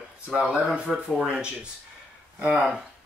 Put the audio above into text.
It's about 11 foot 4 inches.